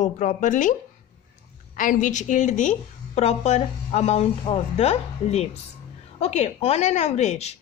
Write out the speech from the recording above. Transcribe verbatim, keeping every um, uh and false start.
Properly and which yield the proper amount of the leaves. Okay, on an average.